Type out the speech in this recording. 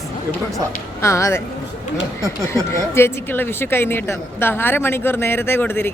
എവിഡൻസാ. ആ അതെ, ചേച്ചിക്കുള്ള വിഷു കൈനീട്ടം ദാ അരമണിക്കൂർ നേരത്തെ കൊടുത്തിരിക്കും.